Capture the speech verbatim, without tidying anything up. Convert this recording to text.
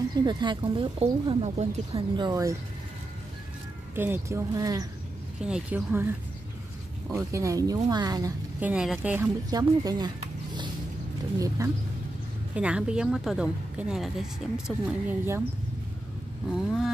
Kiếm được hai con béo ú thôi mà quên chụp hình rồi. Cây này chưa hoa, cây này chưa hoa. Ôi cây này nhú hoa nè. Cây này là cây không biết giống nha cả nhà. Tội nghiệp lắm. Cây nào không biết giống nó to đùng. Cây này là cây giống sung em nhân giống. Đó.